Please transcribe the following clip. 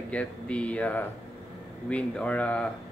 Get the Windora